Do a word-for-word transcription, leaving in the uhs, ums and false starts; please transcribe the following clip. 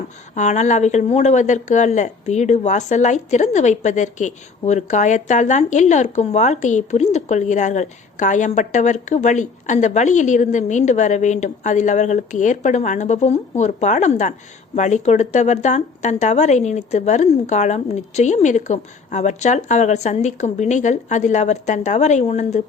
ஆனால் அவைகள் மூடுவதற்கு அல்ல, வீடு வாசலாய் திறந்து வைப்பதற்கே. ஒரு காயத்தால் தான் எல்லாருக்கும் வாழ்க்கையை புரிந்து கொள்கிறார்கள். காயம்பட்டவர்க்கு வலி, அந்த வலியில் இருந்து மீண்டு வர வேண்டும். அதில் அவர்களுக்கு ஏற்படும் அனுபவமும் ஒரு பாடம்தான். வலி கொடுத்தவர்தான் தன் தவறை நினைத்து வருந்தும் காலம் நிச்சயம் இருக்கும். அவற்றால் அவர்கள் சந்திக்கும் வினைகள், அதில் அவர் தன் தவறை உணர்ந்து.